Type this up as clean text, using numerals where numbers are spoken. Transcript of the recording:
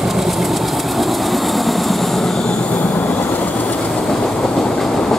(no speech)